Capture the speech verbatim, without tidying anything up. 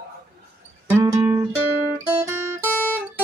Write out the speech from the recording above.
(no speech)